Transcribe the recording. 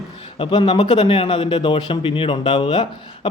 അപ്പം നമുക്ക് തന്നെയാണ് അതിന്റെ ദോഷം പിന്നീട് ഉണ്ടാവുക.